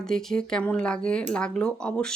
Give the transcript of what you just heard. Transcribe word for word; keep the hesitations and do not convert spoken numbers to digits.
দেখে কেমন লাগে লাগলো অবশ্যই।